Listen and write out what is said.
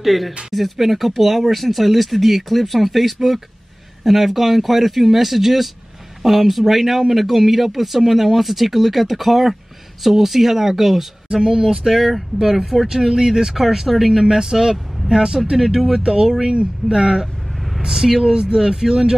It's been a couple hours since I listed the Eclipse on Facebook, and I've gotten quite a few messages. So right now I'm gonna go meet up with someone that wants to take a look at the car, so we'll see how that goes. I'm almost there, but unfortunately this car's starting to mess up. It has something to do with the O-ring that seals the fuel injector.